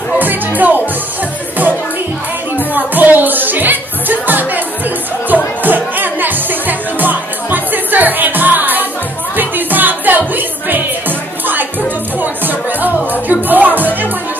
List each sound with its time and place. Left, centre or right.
0.2 s music: right
2.7 s music: right